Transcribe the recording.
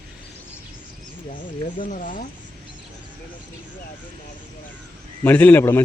మనిషి లేనప్పుడు.